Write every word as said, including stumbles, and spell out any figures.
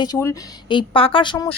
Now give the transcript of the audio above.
চুল এই পাকার সমস্যা।